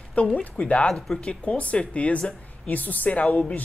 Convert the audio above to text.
Então, muito cuidado, porque com certeza isso será objeto.